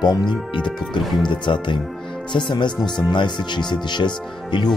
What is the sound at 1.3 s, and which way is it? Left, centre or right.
Speech, left.